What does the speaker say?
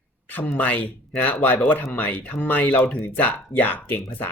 ทำไมนะ why แปลว่าทำไมทำไมเราถึงจะอยากเก่งภาษา